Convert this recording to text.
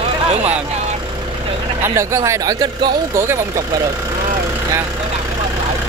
Đúng rồi. Anh đừng có thay đổi kết cấu của cái bông trục là được. Nha.